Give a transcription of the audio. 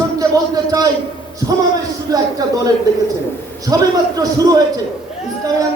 বলতে চাই, সমাবেশ শুধু একটা দলের দেখেছেন, সবেমাত্র শুরু হয়েছে। ইসলামী।